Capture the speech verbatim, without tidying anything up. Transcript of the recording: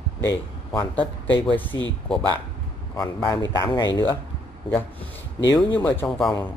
Để hoàn tất ca i xê của bạn, còn ba mươi tám ngày nữa. Nếu như mà trong vòng.